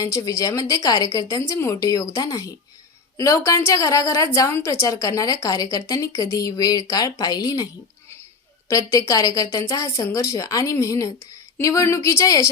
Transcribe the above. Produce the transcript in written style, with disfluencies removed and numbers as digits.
यांच्या विजयामध्ये कार्यकर्त्यांचे मोठे योगदान आहे. लोकांच्या घराघरात जाऊन प्रचार करणाऱ्या कार्यकर्त्यांनी कधीही वेळ काळ पाहिली नाही. प्रत्येक कार्यकर्त्यांचा हा संघर्ष आणि मेहनत निवडणुकीच्या यशा.